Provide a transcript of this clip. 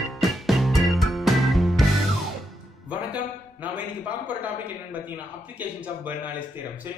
வணக்கம். நாம இன்னைக்கு பார்க்க போற டாபிக் என்னன்னு பார்த்தீங்கன்னா applications of Bernoulli's theorem.